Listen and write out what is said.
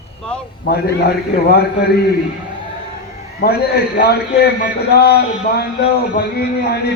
माझे लाडके वारकरी, माझे लाडके मतदार बांधव, भगिनी आणि